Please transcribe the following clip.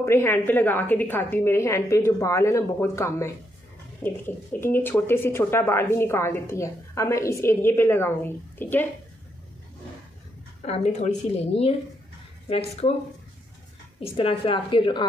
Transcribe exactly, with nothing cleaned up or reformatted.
अपने हैंड पे लगा के दिखाती हूँ। मेरे हैंड पे जो बाल है ना बहुत कम है, ये देखिए, लेकिन ये छोटे से छोटा बाल भी निकाल देती है। अब मैं इस एरिए पे लगाऊंगी, ठीक है। आपने थोड़ी सी लेनी है वैक्स को, इस तरह से आपके।